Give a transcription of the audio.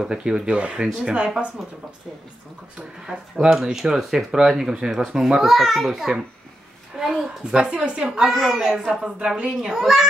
Вот такие вот дела, в принципе. Не знаю, посмотрим по обстоятельствам, как все будет проходить. Ладно, еще раз всех с праздником. Сегодня 8 марта. Спасибо всем. Спасибо всем огромное за поздравления. Очень.